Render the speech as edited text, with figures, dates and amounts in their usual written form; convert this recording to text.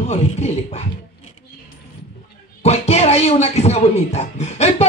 Mejor, Skrillex, va. Cualquiera ahí, una que sea bonita. Entonces,